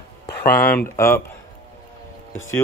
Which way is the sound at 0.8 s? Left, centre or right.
Centre.